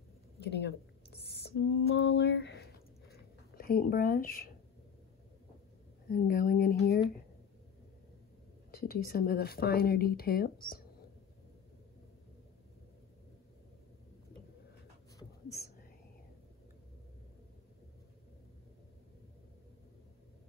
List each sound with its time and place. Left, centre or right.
0.4 s a sound: left
6.0 s speech: left
8.8 s speech: left